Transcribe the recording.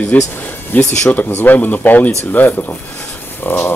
Здесь есть еще так называемый наполнитель, да, это там.